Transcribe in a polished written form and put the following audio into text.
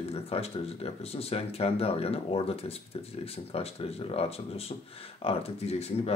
Kaç derecede yapıyorsun? Sen kendi avyanı orada tespit edeceksin. Kaç derece rahat çalışıyorsun. Artık diyeceksin ki ben